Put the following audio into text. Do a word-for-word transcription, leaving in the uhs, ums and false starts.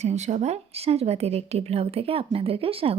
সবাই? সাঁঝবাতির একটি ব্লগ থেকে আপনাদেরকে স্বাগত।